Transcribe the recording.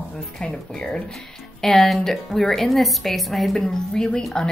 It was kind of weird. And we were in this space, and I had been really